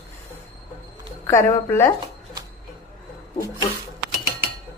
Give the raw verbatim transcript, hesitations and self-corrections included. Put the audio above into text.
கருவேப்பிலை, உப்பு.